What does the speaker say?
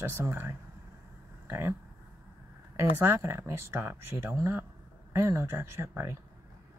Just some guy. Okay? And he's laughing at me. Stop. She don't know. I don't know jack shit, buddy.